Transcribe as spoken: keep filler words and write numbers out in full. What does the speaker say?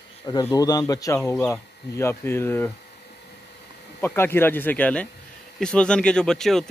अगर दो दांत बच्चा होगा या फिर पक्का खीरा जिसे कह लें, इस वज़न के जो बच्चे होते।